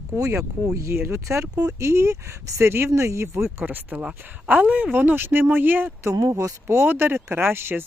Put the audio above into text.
Яку є люцерку, і все рівно її використала. Але воно ж не моє, тому господар краще.